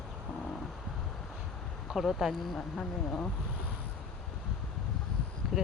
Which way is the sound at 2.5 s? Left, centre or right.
Centre.